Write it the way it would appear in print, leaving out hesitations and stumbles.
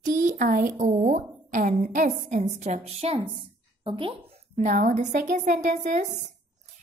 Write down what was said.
Instructions. Okay. Now the second sentence is,